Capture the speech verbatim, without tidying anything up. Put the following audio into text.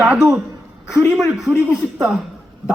나도 그림을 그리고 싶다.